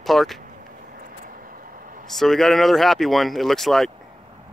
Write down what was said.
Park. So we got another happy one, it looks like.